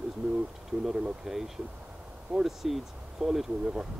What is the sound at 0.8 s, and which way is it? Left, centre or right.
Speech, centre.